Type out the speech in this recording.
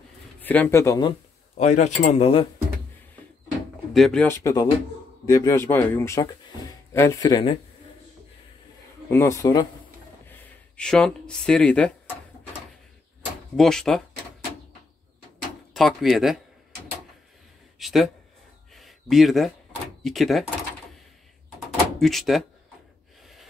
Fren pedalının ayraç mandalı, debriyaj pedalı, debriyaj bayağı yumuşak, el freni. Bundan sonra şu an seride, boşta, takviyede, işte 1'de, 2'de, 3'te.